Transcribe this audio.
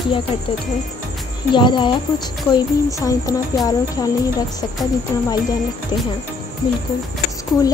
किया करते थे। याद आया कुछ? कोई भी इंसान इतना प्यार और ख्याल नहीं रख सकता जितना वालिदैन रखते हैं। बिल्कुल। स्कूल।